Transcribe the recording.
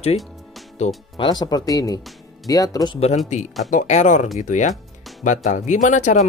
Cuy. Tuh, malah seperti ini. Dia terus berhenti atau error gitu ya. Batal. Gimana cara